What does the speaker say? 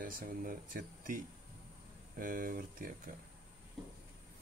ലേശം ഒന്ന് ചെത്തി വൃത്തിയാക്കുക.